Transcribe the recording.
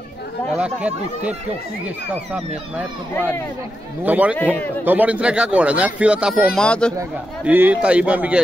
Ela quer do tempo que eu fiz esse calçamento, na época do Ari. Então bora entregar agora, né? A fila tá formada e tá aí, meu amigo.